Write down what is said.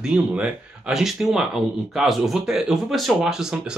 Né? A gente tem um caso, eu vou ver se eu acho essa